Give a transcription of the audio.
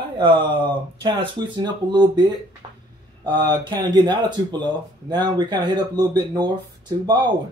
Trying to switching up a little bit, kind of getting out of Tupelo. Now we're kind of head up a little bit north to Baldwin.